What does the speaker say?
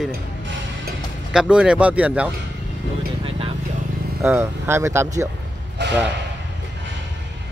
Này. Cặp đôi này bao tiền cháu? Đôi này 28 triệu. 28 triệu. Vâng.